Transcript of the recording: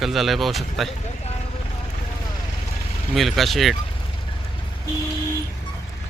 झालाय, पाहू शकताय. मिल्खा शेठ.